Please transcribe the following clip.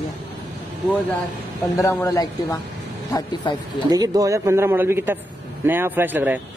2015 model Activa 35 की। देखिए 2015 model भी कितना नया फ्रेश लग रहा है।